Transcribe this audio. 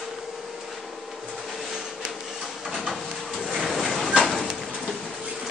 (no speech)